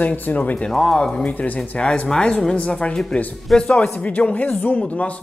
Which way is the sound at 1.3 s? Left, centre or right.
Left.